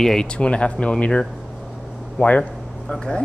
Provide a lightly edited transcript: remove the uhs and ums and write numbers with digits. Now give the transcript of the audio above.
A 2.5 millimeter wire. Okay.